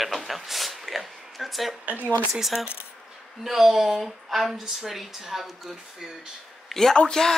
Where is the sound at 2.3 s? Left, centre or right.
Centre.